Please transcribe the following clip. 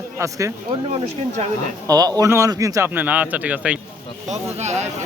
আজকে? অন্য মানুষ কিনছে, আমি না। ও, অন্য মানুষ কিনছে, আপনি না। আচ্ছা ঠিক আছে।